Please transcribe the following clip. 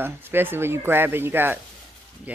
Especially when you grab it, you got your